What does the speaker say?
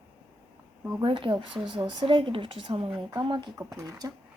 먹을 게 없어서 쓰레기를 주워먹는 까마귀가 보이죠?